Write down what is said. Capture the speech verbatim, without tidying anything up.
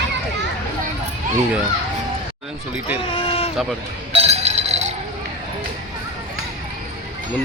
இங்கே சொல்லிகிட்டே இருக்கு சாப்பாடு.